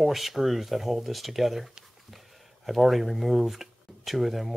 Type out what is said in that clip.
Four screws that hold this together. I've already removed two of them.